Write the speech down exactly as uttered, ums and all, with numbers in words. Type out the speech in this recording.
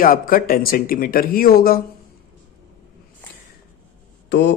आपका ten centimetre ही होगा। तो।